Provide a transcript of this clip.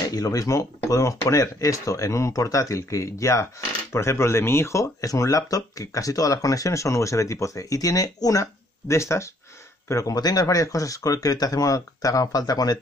Y lo mismo podemos poner esto en un portátil que ya, por ejemplo, el de mi hijo es un laptop que casi todas las conexiones son USB tipo C y tiene una de estas, pero como tengas varias cosas que te hagan falta